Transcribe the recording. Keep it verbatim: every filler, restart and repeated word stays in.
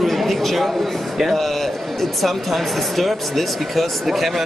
The picture, Yeah. uh, it sometimes disturbs this because the camera.